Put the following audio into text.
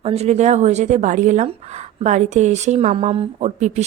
অঞ্জলি দেওয়া হয়ে যেতে বাড়ি এলাম। বাড়িতে এসেই মামাম ওর পিপি।